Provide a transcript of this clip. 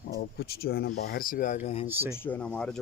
और कुछ जो है ना बाहर से भी आए गए हैं, कुछ जो है ना हमारे जो।